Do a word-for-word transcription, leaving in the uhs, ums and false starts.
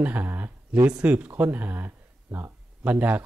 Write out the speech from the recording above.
ຫາ ຫຼືສືບຄົ້ນຫາເນາະບັນດາ.